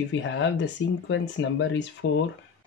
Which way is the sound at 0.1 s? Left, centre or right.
Left.